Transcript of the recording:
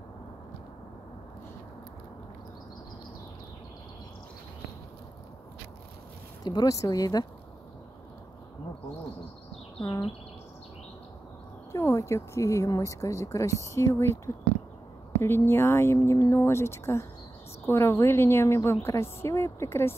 Ты бросил ей, да? Ну, положим. А. Ой, какие мы, скажи, красивые тут. Линяем немножечко. Скоро вылиняем и будем красивые, прекрасивые.